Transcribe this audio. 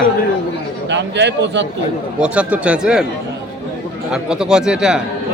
দাম যায় 75। 75 চাইছেন? আর কত কছে এটা?